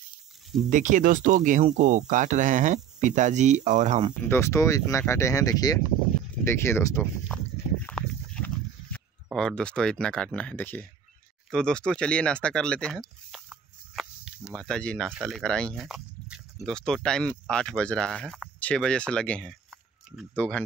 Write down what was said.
देखिए दोस्तों, गेहूं को काट रहे हैं पिताजी और हम। दोस्तों इतना काटे हैं, देखिए देखिए दोस्तों, और दोस्तों इतना काटना है देखिए। तो दोस्तों चलिए नाश्ता कर लेते हैं। माता जी नाश्ता लेकर आई हैं। दोस्तों टाइम 8 बज रहा है, 6 बजे से लगे हैं, 2 घंटे।